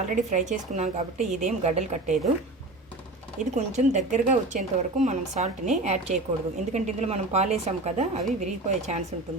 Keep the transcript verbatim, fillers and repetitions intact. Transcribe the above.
Already fry చేసుకున్నాం కాబట్టి ఇదేం గడ్డలు కట్టేదు. ఇది కొంచెం దగ్గరగా వచ్చేంత వరకు మనం సాల్ట్ని యాడ్ చేయకూడదు, ఎందుకంటే ఇందులో మనం పాలేసాం కదా, అవి విరిగిపోయే ఛాన్స్ ఉంటుంది.